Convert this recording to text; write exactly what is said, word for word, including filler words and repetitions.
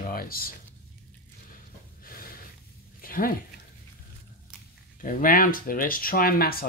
Eyes. Okay. Go round to the wrist, try and massage.